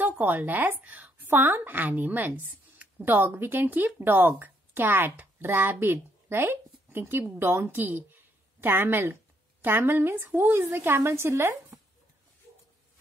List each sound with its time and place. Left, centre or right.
0.0 s a woman's voice: right